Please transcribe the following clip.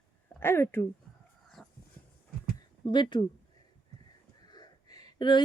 এই বেটু, বেটু।